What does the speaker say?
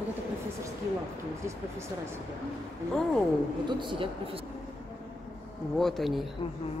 Вот это профессорские лавки. Вот здесь профессора сидят. Оу. Вот тут сидят профессора. Вот они. Угу.